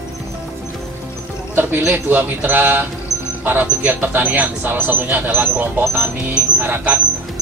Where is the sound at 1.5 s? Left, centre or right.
Right.